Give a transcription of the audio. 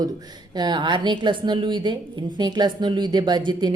ಆರನೇ ಕ್ಲಾಸ್ನಲ್ಲೂ ಇದೆ, ಎಂಟನೇ ಕ್ಲಾಸ್ನಲ್ಲೂ ಇದೆ ಬಾಧ್ಯತೆ.